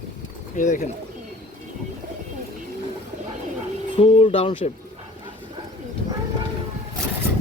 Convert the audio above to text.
এই দেখেন, ফুল down shape.